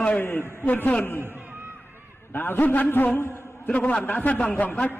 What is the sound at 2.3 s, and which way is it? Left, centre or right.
Speech, left.